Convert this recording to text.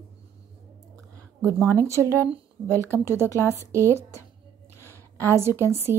Good morning children. Welcome to the class 8th. As you can see,